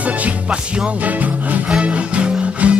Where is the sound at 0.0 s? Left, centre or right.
Right.